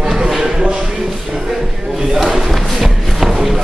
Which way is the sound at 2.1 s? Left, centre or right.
Centre.